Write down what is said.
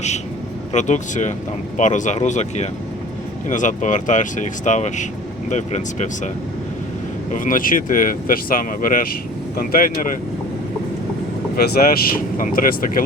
Продукцію, там пару загрузок є, і назад повертаєшся, їх ставиш, да і в принципі все. Вночі ти те ж саме береш контейнери, везеш там 300.